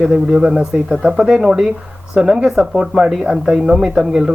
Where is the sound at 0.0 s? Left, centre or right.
Centre.